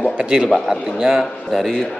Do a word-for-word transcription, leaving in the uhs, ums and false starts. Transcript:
Kecil, Pak, artinya dari